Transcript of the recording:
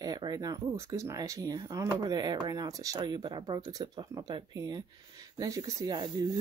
at right now. Oh, excuse my ashy hand. I don't know where they're at right now to show you, but I broke the tips off my black pen. And as you can see, I do.